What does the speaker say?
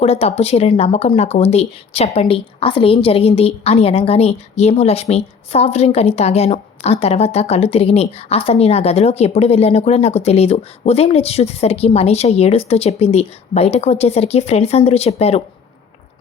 కూడా తప్పు చేయరని నమ్మకం నాకు ఉంది. చెప్పండి అసలు ఏం జరిగింది అని అనగానే, ఏమో లక్ష్మి, సాఫ్ట్ డ్రింక్ అని తాగాను. ఆ తర్వాత కళ్ళు తిరిగినాయి. అసలు నేను ఆ గదిలోకి ఎప్పుడు వెళ్ళానో కూడా నాకు తెలియదు. ఉదయం లేచి చూసేసరికి మనీషా ఏడుస్తూ చెప్పింది. బయటకు వచ్చేసరికి ఫ్రెండ్స్ అందరూ చెప్పారు.